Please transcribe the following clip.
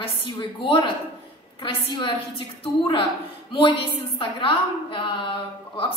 Красивый город, красивая архитектура, мой весь Инстаграм.